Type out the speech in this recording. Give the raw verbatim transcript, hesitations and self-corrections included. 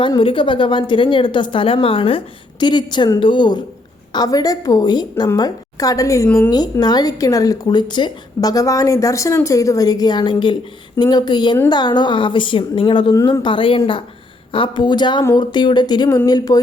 മുരുക ഭഗവാൻ തിരഞ്ഞെടുത്ത സ്ഥലമാണ് തിരുച്ചെന്തൂർ. അവിടെ പോയി നമ്മൾ കടലിൽ മുങ്ങി നാഴിക്കിണറിൽ കുളിച്ച് ഭഗവാനെ ദർശനം ചെയ്തു വരികയാണെങ്കിൽ നിങ്ങൾക്ക് എന്താണോ ആവശ്യം നിങ്ങളതൊന്നും പറയണ്ട. ആ പൂജാമൂർത്തിയുടെ തിരുമുന്നിൽ പോയി.